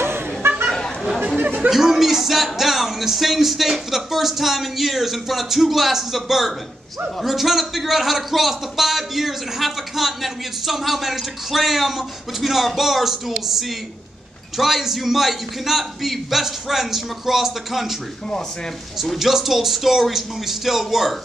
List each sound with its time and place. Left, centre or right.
0.0 s a sound: right
1.2 s chatter: right
1.7 s a man's voice: centre
19.1 s speech: centre